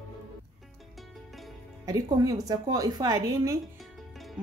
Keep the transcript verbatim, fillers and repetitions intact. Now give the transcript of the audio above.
Ariko nkwibutsa ko ifarini.